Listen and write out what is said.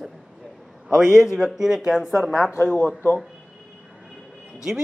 હવે એ જ વ્યક્તિને કેન્સર ના થયું હોત તો જીવી.